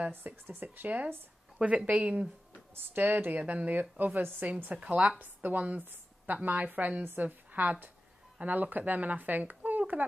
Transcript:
66 years. With it being sturdier than the others seem to collapse, the ones that my friends have had, and I look at them and I think, oh, look at that.